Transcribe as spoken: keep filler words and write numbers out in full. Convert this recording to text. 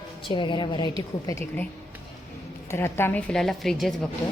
ची वगैरे व्हरायटी खूप आहे तिकडे. तर आता आम्ही फिलहाल फ्रीजच बघतो.